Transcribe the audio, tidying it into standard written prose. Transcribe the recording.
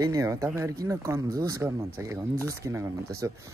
त्यही नै हो, तपाईँहरू किन कन्जुस गर्नुहुन्छ कि कन्जुस किन गर्नुहुन्छ? सो।